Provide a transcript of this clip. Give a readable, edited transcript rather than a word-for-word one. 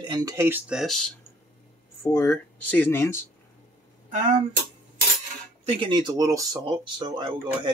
And taste this for seasonings. I think it needs a little salt, so I will go ahead.